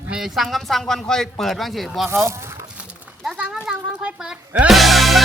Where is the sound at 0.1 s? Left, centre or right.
Centre.